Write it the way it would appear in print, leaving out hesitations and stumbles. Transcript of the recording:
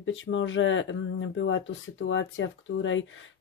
Być może była tu sytuacja, w której